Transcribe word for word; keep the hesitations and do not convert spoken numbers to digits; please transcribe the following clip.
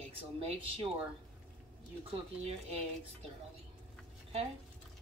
So make sure you're cooking your eggs thoroughly, okay?